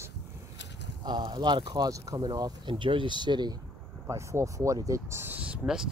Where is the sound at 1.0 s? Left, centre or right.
Right.